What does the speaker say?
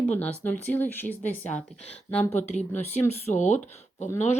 У нас 0,6. Нам потрібно 700 помножити.